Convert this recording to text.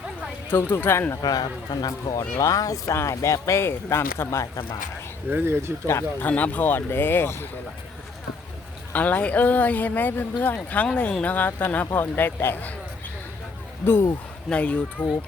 ทุกทุกๆท่านนะครับ ธนพรไลฟ์สไตล์แบบเป้ตามสบายสบาย กับธนพรเด้ อะไรเอ่ยเห็นไหมเพื่อนๆ ครั้งหนึ่งนะคะธนพรได้แต่ ดูใน YouTube.